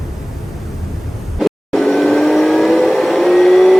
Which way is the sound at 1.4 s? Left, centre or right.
Centre.